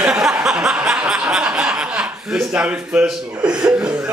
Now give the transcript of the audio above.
This time it's personal.